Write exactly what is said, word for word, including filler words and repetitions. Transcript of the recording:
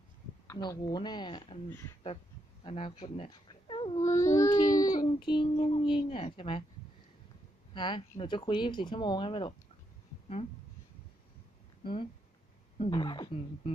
หนวกหูแน่อันแต่ อนาคตเนี่ย คุ้งคิงคุ้งคิงงุ้งยิงอ่ะใช่ไหม ฮะหนูจะคุยยี่สิบสี่ชั่วโมงใช่ไหมลูก หืม หืม อืมอืม